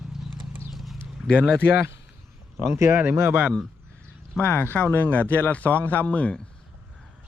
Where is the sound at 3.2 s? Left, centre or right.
Right.